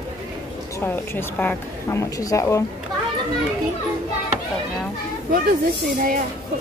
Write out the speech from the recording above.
Toiletries bag. How much is that one? Don't know. What does this mean? Yeah.